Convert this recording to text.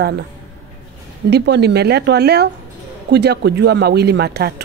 Sana. Ndipo nimeletwa leo kuja kujua mawili matatu.